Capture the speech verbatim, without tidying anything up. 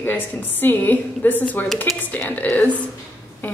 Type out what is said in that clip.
You guys can see this is where the kickstand is.